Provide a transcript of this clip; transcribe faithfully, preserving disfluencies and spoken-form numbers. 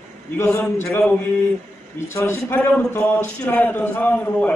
이것은 제가 보기 이천십팔 년부터 추진하였던 상황으로.